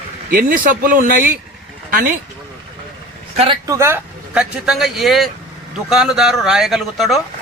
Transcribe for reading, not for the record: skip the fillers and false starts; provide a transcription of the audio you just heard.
ఎన్ని సబ్బులు ఉన్నాయి అని కరెక్టుగా ఖచ్చితంగా ఏ దుకాణదారు రాయగలుగుతాడో.